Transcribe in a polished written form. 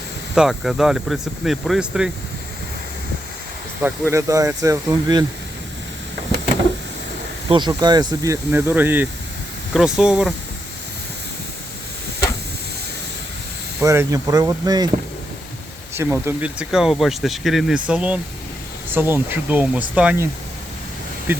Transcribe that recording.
Так, а далі прицепний пристрій. Ось так виглядає цей автомобіль. Хто шукає собі недорогий кросовер. Передньоприводний. Чим автомобіль цікаво, бачите, шкіряний салон. Салон в чудовому стані. Під